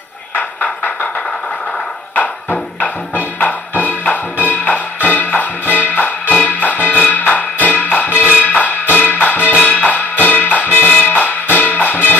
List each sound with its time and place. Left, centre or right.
0.4 s music: left
2.1 s music: left